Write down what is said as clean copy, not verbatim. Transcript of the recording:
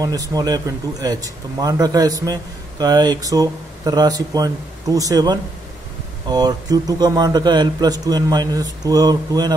Small f into h। तो मान रखा है इसमें, तो आया 183.27 और Q2 का मान रखा है L plus 2n minus 2 और 2n।